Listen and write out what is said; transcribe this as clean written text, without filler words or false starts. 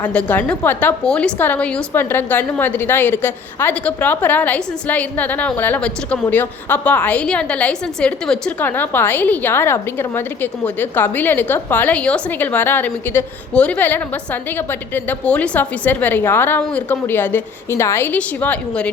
அந்த கன்னு பார்த்தா போலீஸ்காரங்க யூஸ் பண்ணுற கன்னு மாதிரி தான் இருக்குது. அதுக்கு ப்ராப்பராக லைசன்ஸ்லாம் இருந்தால் தானே அவங்களால வச்சிருக்க முடியும். அப்போ ஐலி அந்த லைசன்ஸ் எடுத்து வச்சிருக்கானா, அப்போ ஐலி யார் அப்படிங்கிற மாதிரி கேட்கும்போது கபிலனுக்கு பல யோசனைகள் வர ஆரம்பிக்குது. ஒருவேளை நம்ம சந்தேகப்பட்டுட்டு இருந்த போலீஸ் ஆஃபீஸர் வேற யாராவும் இருக்க முடியாது, இந்த ஐலி சிவா இவங்க.